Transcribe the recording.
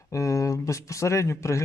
Безпосередньо.